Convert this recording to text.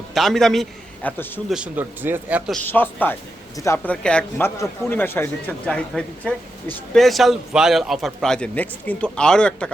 দামি দামি এত সুন্দর সুন্দর ড্রেস এত সস্তায়, যেটা আপনাদেরকে একমাত্র পূর্ণিমা শাড়ি দিচ্ছে, জাহিদ ভাই দিচ্ছে special viral offer প্রাইজে। নেক্সট কিন্তু আরও একটা।